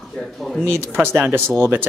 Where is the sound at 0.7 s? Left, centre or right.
Right.